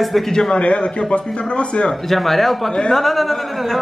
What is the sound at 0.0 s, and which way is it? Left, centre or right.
Speech, centre.